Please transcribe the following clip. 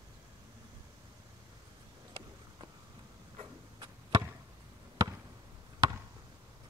(no speech)